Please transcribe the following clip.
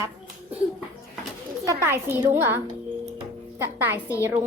กระต่ายสีรุ้งเหรอ กระต่ายสีรุ้ง